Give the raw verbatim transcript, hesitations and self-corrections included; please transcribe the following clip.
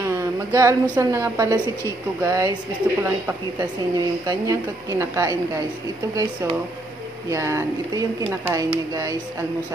Uh, mag-aalmusal na nga pala si Chico, guys. Gusto ko lang ipakita sa inyo yung kanyang kinakain, guys. Ito, guys, oh. Yan. Ito yung kinakain niya, guys. Almusal.